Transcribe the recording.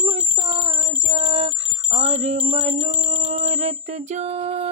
साजा, और मनोरथ जो।